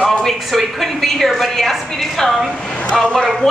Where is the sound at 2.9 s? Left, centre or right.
Centre.